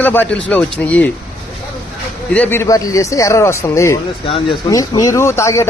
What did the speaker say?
Bottles లో వచ్చినాయి. ఇదే బీర్ బాటిల్ చేస్తే ఎర్రర్ వస్తుంది. ఓన్లీ స్కాన్ చేసుకొని మీరు తాగేటప్పుడు.